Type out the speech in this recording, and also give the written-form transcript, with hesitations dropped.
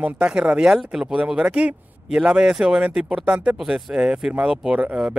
Montaje radial, que lo podemos ver aquí. Y el ABS, obviamente importante, pues es firmado por